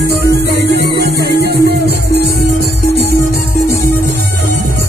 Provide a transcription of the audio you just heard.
(no speech)